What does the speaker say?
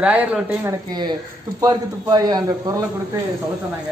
ப்ரேயரில் ஒரு டைம் எனக்கு துப்பாருக்கு துப்பாய் அந்த குரலை கொடுத்து சொல்ல சொன்னாங்க.